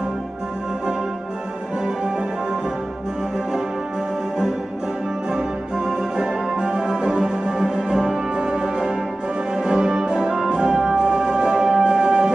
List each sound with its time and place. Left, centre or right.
5.3 s music: centre